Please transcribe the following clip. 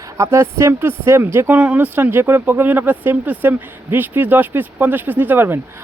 আপনারা same to same যে কোনো অনুষ্ঠান, যে কোনো প্রোগ্রামের জন্য আপনারা same to same 20 piece, 10 piece, 50 piece নিতে পারবেন।